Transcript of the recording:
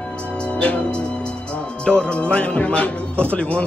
Door line on my hustle.